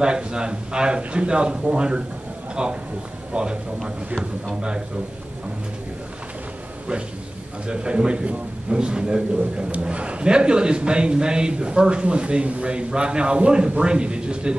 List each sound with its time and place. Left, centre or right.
0.0 s a man's voice: right
4.6 s a man's voice: right
7.6 s a man's voice: right
9.7 s a man's voice: right